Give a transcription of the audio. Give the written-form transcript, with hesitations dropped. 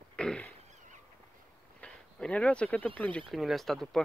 Mă enervează că te plânge câinele ăsta după.